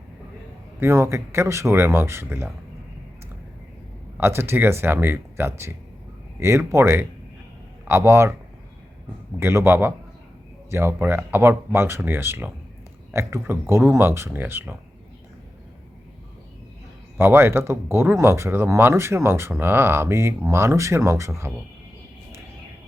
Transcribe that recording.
তুমি আমাকে কেন শুয়োরের মাংস দিলা? আচ্ছা ঠিক আছে, আমি যাচ্ছি। এরপরে আবার গেল বাবা, যাওয়ার পরে আবার মাংস নিয়ে আসলো, এক টুকরো গরুর মাংস নিয়ে আসলো। বাবা, এটা তো গরুর মাংস, এটা তো মানুষের মাংস না, আমি মানুষের মাংস খাবো।